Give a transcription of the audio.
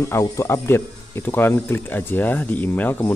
Auto update. Itu kalian klik aja di email.